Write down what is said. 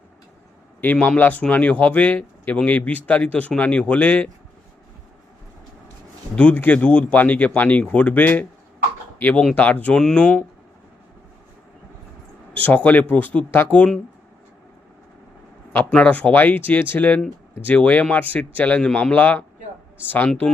এই মামলার শুনানি হবে এবং এই বিস্তারিত শুনানি হলে দুধকে দুধ, পানিকে পানি ঘটবে এবং তার জন্য সকলে প্রস্তুত থাকুন। আপনারা সবাই চেয়েছিলেন যে OMR sheet challenge মামলা শান্তনু।